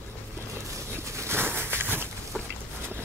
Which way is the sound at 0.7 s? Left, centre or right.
Right.